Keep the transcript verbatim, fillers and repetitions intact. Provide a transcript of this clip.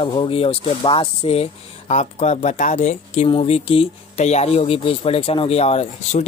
होगी। उसके बाद से आपको बता दें कि मूवी की तैयारी होगी, पोस्ट प्रोडक्शन होगी और शूटिंग।